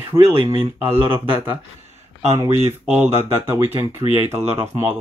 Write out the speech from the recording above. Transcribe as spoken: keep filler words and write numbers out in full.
Really mean a lot of data, and with all that data we can create a lot of models.